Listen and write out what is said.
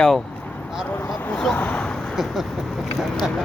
Araw ng mga puso.